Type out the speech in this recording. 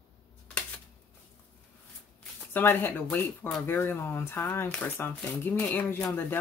Somebody had to wait for a very long time for something. Give me an energy on the